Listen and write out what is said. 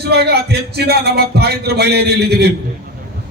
ಅತಿ ಹೆಚ್ಚಿನ ನಮ್ಮ ತಾಯಂದ್ರ ಮಹಿಳೆಯರು ಇಲ್ಲಿದ್ದೀರಿ.